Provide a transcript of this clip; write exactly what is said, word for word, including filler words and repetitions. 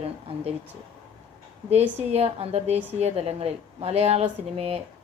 അന്തരിച്ചു. ദേശീയ, അന്തർദേശീയ തലങ്ങളിൽ മലയാള സിനിമയെ.